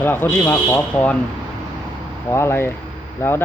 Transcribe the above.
ำหรับคนที่มาขอพร ขออะไรแล้ว